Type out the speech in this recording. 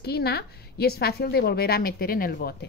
Esquina y es fácil de volver a meter en el bote.